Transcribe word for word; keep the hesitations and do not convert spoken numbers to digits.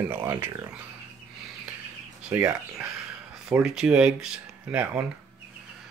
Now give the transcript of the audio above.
In the laundry room. So you got forty-two eggs in that one.